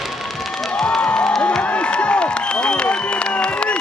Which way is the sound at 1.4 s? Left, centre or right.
Left.